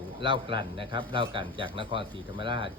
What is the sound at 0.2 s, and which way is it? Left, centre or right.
Speech, centre.